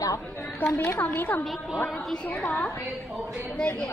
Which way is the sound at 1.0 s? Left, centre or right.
Left.